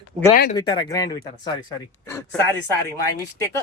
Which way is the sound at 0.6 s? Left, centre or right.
Centre.